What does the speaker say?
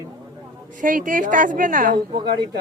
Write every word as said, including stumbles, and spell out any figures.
সেই টেস্ট আসবে না। উপকারিতা।